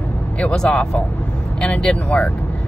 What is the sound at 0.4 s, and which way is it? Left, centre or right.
Speech, centre.